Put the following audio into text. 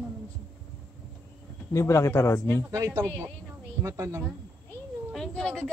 Hindi ba nakita, Rodney? Nakita ko po. Mata lang. Ayun.